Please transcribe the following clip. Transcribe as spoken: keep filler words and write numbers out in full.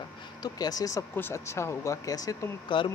तो कैसे सब कुछ अच्छा होगा, कैसे तुम कर्म।